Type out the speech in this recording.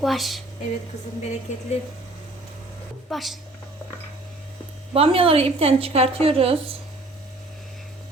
Var. Evet kızım, bereketli. Var. Bamyaları ipten çıkartıyoruz.